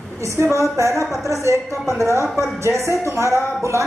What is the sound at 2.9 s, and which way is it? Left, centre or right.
Speech, right.